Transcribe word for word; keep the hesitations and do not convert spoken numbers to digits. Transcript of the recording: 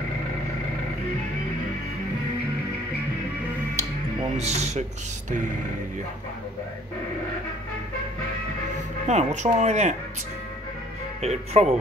one sixty. Now we'll try that. It'd probably